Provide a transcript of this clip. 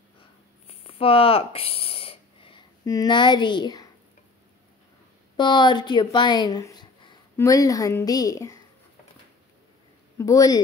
Fox, ನರಿ. Porcupine, ಮುಲ್ಹಂದಿ. Bull.